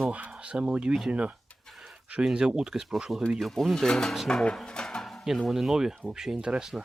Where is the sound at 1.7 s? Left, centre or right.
Centre.